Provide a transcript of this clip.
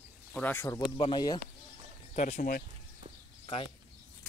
ওরা শরবত বানাইয়া ইফতারের সময় খায়।